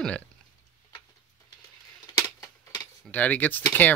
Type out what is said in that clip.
Isn't it? Daddy gets the camera.